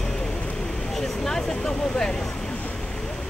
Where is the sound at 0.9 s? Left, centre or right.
Centre.